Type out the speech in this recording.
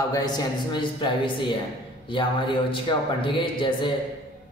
अब गाइस यहाँ इसमें प्राइवेसी है, ये हमारी हो चुका है ओपन, ठीक है। जैसे।